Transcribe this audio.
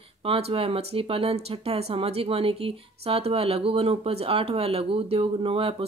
पांचवा है मछली पालन, छठा है सामाजिक वानिकी, सातवां है लघु वनोपज, आठवां है लघु उद्योग, नौवां है।